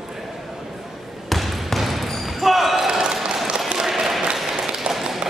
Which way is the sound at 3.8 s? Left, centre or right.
Centre.